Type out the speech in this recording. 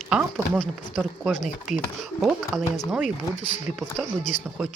Ампул можна повторити кожних пів року, але я знову їх буду собі повторити, бо дійсно хочу.